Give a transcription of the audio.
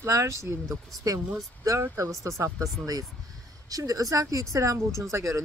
29 Temmuz 4 Ağustos haftasındayız. Şimdi özellikle yükselen burcunuza göre.